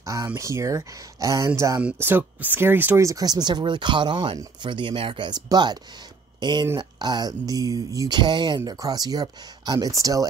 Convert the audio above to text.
here. And so Scary Stories at Christmas never really caught on for the Americas. But in the UK and across Europe, it's still